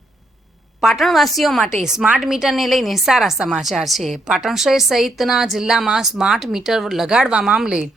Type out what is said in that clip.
પાટણવાસીઓ માટે સ્માર્ટ મીટરને લઈને સારા સમાચાર છે. પાટણ શહેર સહિતના જિલ્લામાં સ્માર્ટ મીટર લગાડવા મામલે.